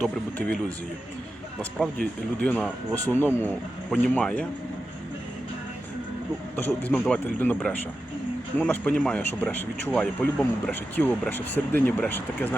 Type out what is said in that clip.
Добре бути в ілюзії. Насправді людина в основному понімає, ну, даже візьмемо, давайте, людина бреше. Ну, вона ж понімає, що бреше, відчуває, по-любому бреше, тіло бреше, всередині бреше, таке, знаєте.